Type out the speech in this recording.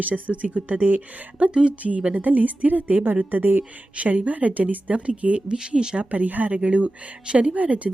ಯಶಸ್ಸು ಸಿಗುತ್ತದೆ ಮತ್ತು ಜೀವನದಲ್ಲಿ ಸ್ಥಿರತೆ ಬರುತ್ತದೆ. ಶನಿವಾರ ಜನಿಸಿದವರಿಗೆ ವಿಶೇಷ ಪರಿಹಾರಗಳು. ಶನಿವಾರ.